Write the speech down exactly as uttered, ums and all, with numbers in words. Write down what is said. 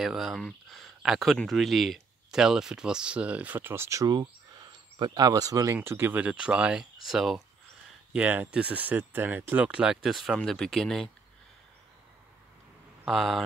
Um, I couldn't really tell if it was uh, if it was true, but I was willing to give it a try. So yeah, this is it, and it looked like this from the beginning. Uh,